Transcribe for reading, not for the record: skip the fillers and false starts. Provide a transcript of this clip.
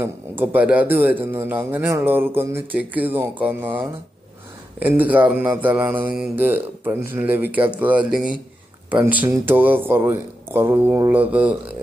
ഒക്കെ പരാതി വരുന്നുണ്ട്. അങ്ങനെയുള്ളവർക്കൊന്ന് ചെക്ക് ചെയ്ത് നോക്കാവുന്നതാണ്. എന്ത് കാരണത്താലാണ് നിങ്ങൾക്ക് പെൻഷൻ ലഭിക്കാത്തത്, അല്ലെങ്കിൽ പെൻഷൻ തുക കുറവുള്ളത്.